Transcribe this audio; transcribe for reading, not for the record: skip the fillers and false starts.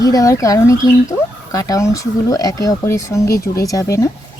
ঘি দেওয়ার কারণে কিন্তু কাটা অংশগুলো একে অপরের সঙ্গে জুড়ে যাবে না।